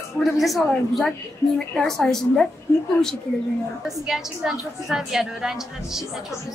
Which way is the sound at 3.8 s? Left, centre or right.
Centre.